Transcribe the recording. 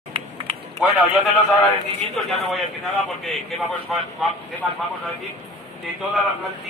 Bueno, yo de los agradecimientos ya no voy a decir nada porque ¿qué más vamos a decir de toda la plantilla?